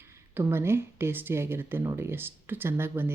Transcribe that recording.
ತುಂಬಾ ಟೇಸ್ಟಿಯಾಗಿರುತ್ತೆ. ನೋಡಿ ಎಷ್ಟು ಚೆನ್ನಾಗಿ ಬಂದಿದೆ.